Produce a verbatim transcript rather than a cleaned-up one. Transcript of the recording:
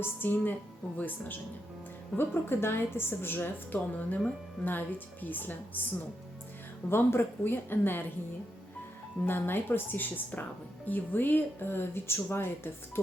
Постійне виснаження. Ви прокидаєтеся вже втомленими навіть після сну. Вам бракує енергії на найпростіші справи, і ви відчуваєте втому.